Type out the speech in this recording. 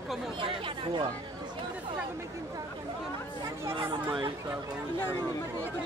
Come over here. Who? Nah, no, my talk.